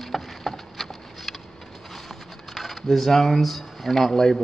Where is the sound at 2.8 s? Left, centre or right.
Centre.